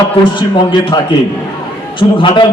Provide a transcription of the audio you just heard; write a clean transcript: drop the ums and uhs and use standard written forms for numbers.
পশ্চিমবঙ্গে থাকে। শুধু ঘাটাল।